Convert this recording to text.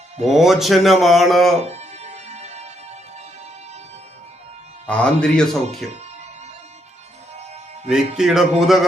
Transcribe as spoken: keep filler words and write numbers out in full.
മോചനമാണ് ആന്തരിക സൗഖ്യം. വ്യക്തിയുടെ ഭൂതകാല.